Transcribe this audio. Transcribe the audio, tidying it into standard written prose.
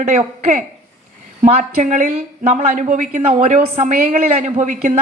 ഒക്കെ മാറ്റങ്ങളിൽ നമ്മൾ അനുഭവിക്കുന്ന ഓരോ സമയങ്ങളിൽ അനുഭവിക്കുന്ന.